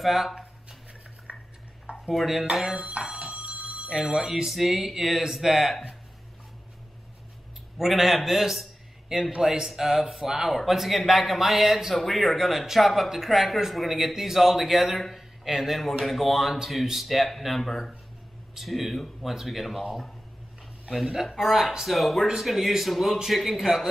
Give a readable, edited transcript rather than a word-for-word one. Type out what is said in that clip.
Out, pour it in there, and what you see is that we're going to have this in place of flour. Once again, back in my head, so we are going to chop up the crackers. We're going to get these all together, and then we're going to go on to step number 2 once we get them all blended up. All right, so we're just going to use some little chicken cutlets.